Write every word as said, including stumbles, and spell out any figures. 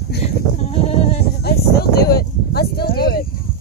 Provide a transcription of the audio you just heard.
I still do it. I still do it.